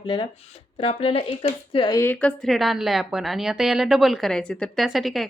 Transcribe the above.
आपल्याला. तर आपल्याला एकच एकच थ्रेड आणला आहे आपण आणि आता याला डबल करायचे. तर त्यासाठी काय